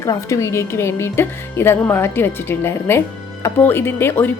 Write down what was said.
Craft വീഡിയോയ്ക്ക് വേണ്ടിയിട്ട് ഇതങ്ങ് മാറ്റി വെച്ചിട്ടുണ്ടായിരുന്നേ. അപ്പോൾ ഇതിന്റെ ഒരു